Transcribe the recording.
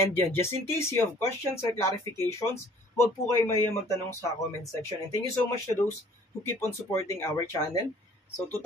And yan, just in case you have questions or clarifications, huwag po kayo mahiya magtanong sa comment section. And thank you so much to those who keep on supporting our channel. So,